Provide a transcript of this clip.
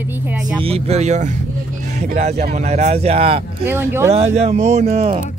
Dije allá, sí, pero yo. Gracias, Mona, gracias. Gracias, Mona.